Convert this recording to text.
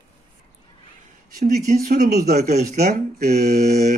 Şimdi ikinci sorumuzda arkadaşlar.